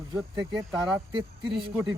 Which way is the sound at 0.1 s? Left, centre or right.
Centre.